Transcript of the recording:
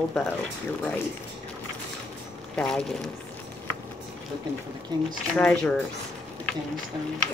Elbow, you're right. Baggings. Looking for the Kingstone. Treasures. The Kingstone.